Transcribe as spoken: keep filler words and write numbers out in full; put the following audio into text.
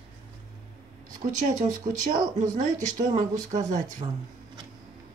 Скучать он скучал, но знаете, что я могу сказать вам?